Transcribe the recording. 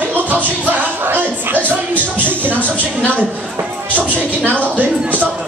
Look, I'll shake that. Hey, sorry, stop shaking now, stop shaking now. Stop shaking now, that'll do. Stop.